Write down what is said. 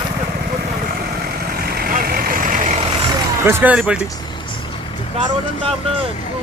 कशी काय झाली पलटी? कारवाल्यानं दाबलं.